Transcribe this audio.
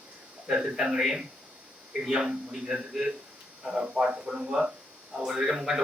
இந்த திட்டங்களையும் பெரிய முடிக்கிறதுக்கு பார்த்துக்கொள்ளுங்க. ஒரு உங்கள்கிட்ட.